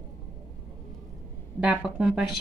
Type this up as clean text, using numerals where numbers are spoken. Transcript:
Dá pra compartilhar.